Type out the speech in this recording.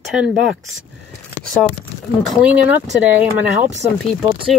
10 bucks. So I'm cleaning up today. I'm going to help some people too.